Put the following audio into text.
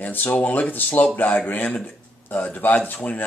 And so I want to look at the slope diagram and divide the 29.